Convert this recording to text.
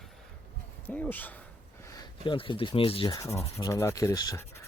I już wyjątkiem tych miejsc, gdzie o, można lakier jeszcze.